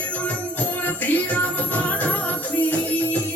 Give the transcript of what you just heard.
Srirama.